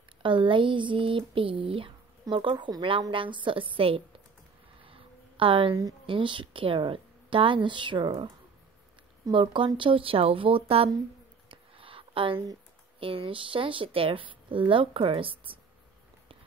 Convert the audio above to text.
A lazy bee, một con khủng long đang sợ sệt. An insecure dinosaur, một con châu chấu vô tâm. An insensitive locust.